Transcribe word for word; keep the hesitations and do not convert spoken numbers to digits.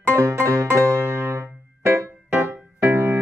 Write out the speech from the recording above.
(no speech)